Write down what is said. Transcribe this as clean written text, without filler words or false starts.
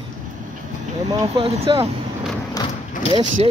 That motherfucker tough. That shit.